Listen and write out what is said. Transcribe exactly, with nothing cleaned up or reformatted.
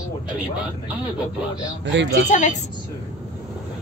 Ryba alebo plas? Ryba. Cicavec.